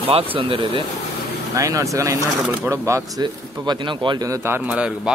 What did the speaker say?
Box வந்துடுது. 9 வாட்ஸுக்கான inverter பல்போட box. இப்போ பார்த்தீங்கன்னா குவாலிட்டி வந்து தாறுமாறாக இருக்குது.